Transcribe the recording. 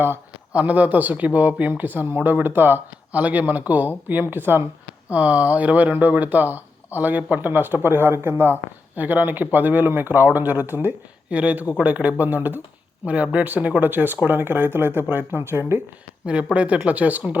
Annadata Sukhibhava PM Kisan మూడో విడత, అలాగే మనకు పిఎం కిసాన్ 22వ విడత, అలాగే పంట నష్టపరిహారం కింద ఎకరానికి 10,000 మీకు రావడం జరుగుతుంది. ఏ రైతుకు కూడా ఇక్కడ ఇబ్బంది ఉండదు. మరి అప్డేట్స్ అన్ని కూడా చేసుకోవడానికి రైతులు అయితే ప్రయత్నం చేయండి. మీరు ఎప్పుడైతే ఇట్లా చేసుకుంటారో.